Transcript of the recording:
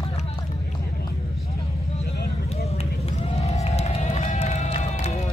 Not playing in the years.